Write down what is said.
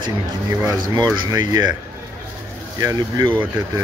Невозможные. Я люблю вот это.